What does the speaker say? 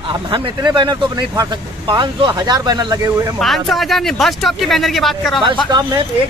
हम इतने बैनर तो नहीं फाड़ सकते, 500,000 बैनर लगे हुए हैं। 500,000 नहीं, बस स्टॉप के बैनर की बात कर रहा हूँ। बस स्टॉप में एक।